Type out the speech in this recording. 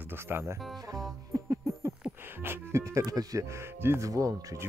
Dostanę. Nie da się nic włączyć.